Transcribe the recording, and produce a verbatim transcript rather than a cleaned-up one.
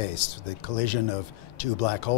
The collision of two black holes.